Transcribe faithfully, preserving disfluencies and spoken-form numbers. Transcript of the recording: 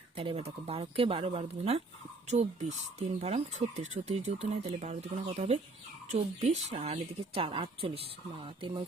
তাহলে এবার দেখো বারোকে বারো, বারো দুগুণা চব্বিশ, তিন বারো ছত্রিশ, ছত্রিশ যেহেতু নয় তাহলে বারো দুগুণা কত হবে চব্বিশ, আর এদিকে চার আটচল্লিশ, তিন।